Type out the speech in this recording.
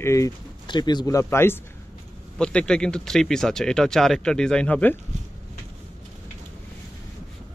এই three পিসগুলোর price. প্রত্যেকটা কিন্তু থ্রি পিস আছে। এটা হচ্ছে আরেকটা ডিজাইন হবে।